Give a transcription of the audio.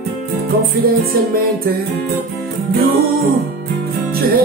Confidenzialmente, blu.